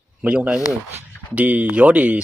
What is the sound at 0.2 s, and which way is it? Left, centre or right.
Speech, centre.